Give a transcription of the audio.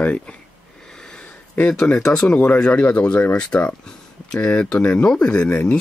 い。多数のご来場ありがとうございました。延べでね、